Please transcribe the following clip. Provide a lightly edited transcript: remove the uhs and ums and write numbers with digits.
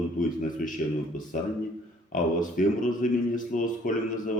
Ґрунтується на священному писанні, а у властивому розумінні слово схоліум називає.